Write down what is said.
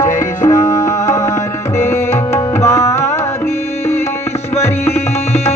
Jai Sharde Vagishwari.